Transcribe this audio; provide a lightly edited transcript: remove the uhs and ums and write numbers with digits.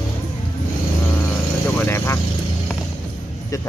Nói chung là đẹp ha. Chích.